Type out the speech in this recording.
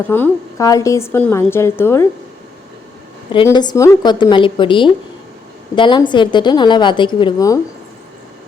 1/4 teaspoon மஞ்சள் தூள், 2 spoon கொத்தமல்லி பொடி, இதெல்லாம் சேர்த்துட்டு நல்லா வதக்கி விடுவோம்.